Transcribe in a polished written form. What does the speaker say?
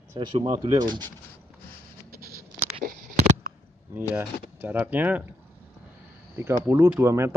Saya zoom out dulu ya Om. Ini ya, jaraknya 32 meter.